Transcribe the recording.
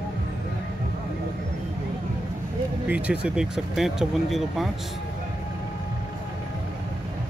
पीछे से देख सकते हैं 5405।